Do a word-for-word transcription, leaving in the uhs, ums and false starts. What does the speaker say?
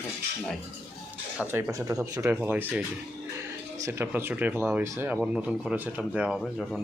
নাই। খাঁচা এই পাশেটা সব ছুটে ফেলা হয়েছে, এই যে সেট আপটা ছুটে ফেলা হয়েছে, আবার নতুন করে সেট আপ দেওয়া হবে যখন।